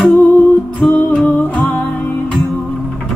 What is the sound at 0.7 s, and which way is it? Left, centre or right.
Music, left.